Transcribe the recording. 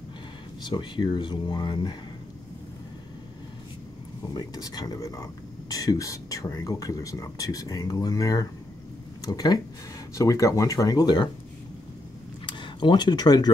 So here's one. We'll make this kind of an obtuse triangle because there's an obtuse angle in there. Okay, so we've got one triangle there. I want you to try to draw